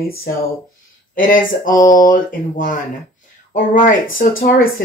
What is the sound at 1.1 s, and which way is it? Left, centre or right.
Speech, left.